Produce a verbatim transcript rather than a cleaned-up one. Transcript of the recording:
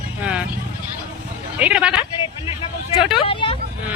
हा. इकडे बघा छोटू.